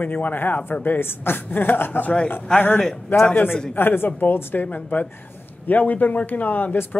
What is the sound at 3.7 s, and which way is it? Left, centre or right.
Speech, left.